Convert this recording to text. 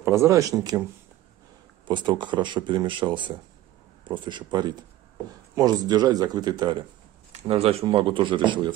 Прозрачненьким. После того, как хорошо перемешался. Просто еще парит. Можно задержать в закрытой таре. Наждачную бумагу тоже решил я.